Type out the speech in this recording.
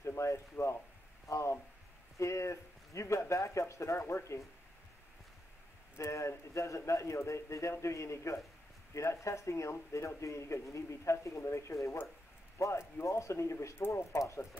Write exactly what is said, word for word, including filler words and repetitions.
To MySQL. Um, if you've got backups that aren't working, then it doesn't matter, you know, they, they don't do you any good. If you're not testing them, they don't do you any good. You need to be testing them to make sure they work. But you also need a restoral process.